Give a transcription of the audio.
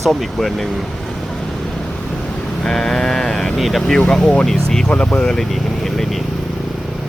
ส้มอีกเบอร์หนึ่ง นี่ W กับ O นี่สีคนละเบอร์เลยนี่เห็นเห็นเลยนี่